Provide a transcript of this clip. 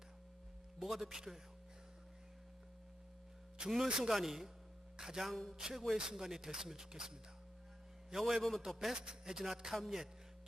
뭐가 더 필요해요? 죽는 순간이 가장 최고의 순간이 됐으면 좋겠습니다. 영어에 보면 "The best has not come yet."